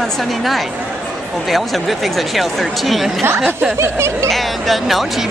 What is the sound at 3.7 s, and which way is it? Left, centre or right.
Speech, right.